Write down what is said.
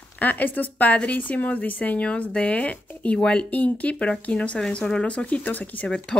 Ah, estos padrísimos diseños de igual Inky, pero aquí no se ven solo los ojitos, aquí se ve todo.